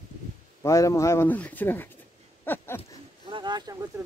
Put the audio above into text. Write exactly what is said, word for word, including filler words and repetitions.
Bayramın hayvanların içine kaçtı. Buna akşam götürün.